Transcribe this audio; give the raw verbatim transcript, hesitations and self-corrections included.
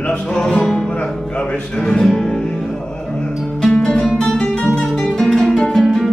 La sombra cabecera.